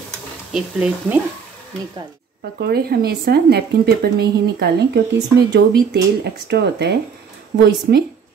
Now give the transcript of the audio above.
एक प्लेट में निकाल। पकौड़े हमेशा नैपकिन पेपर में ही निकालें, क्योंकि इसमें जो भी तेल एक्स्ट्रा होता है वो इसमें।